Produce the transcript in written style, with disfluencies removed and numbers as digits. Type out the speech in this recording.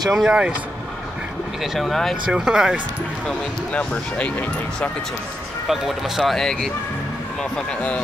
Show me your ice. You can show me ice? Show me ice. You feel me? Numbers 888. Suck it to me. Fucking with the Masai Agate. The motherfucking.